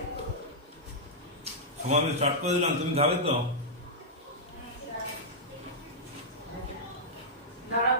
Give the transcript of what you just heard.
সময় আমি স্টার্ট করে দিলাম, তুমি খাবে তো? দাঁড়াও।